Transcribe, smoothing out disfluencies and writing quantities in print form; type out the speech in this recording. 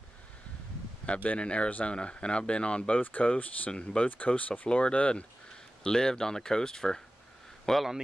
I've been in Arizona, and I've been on both coasts and both coasts of Florida, and lived on the coast for, well, on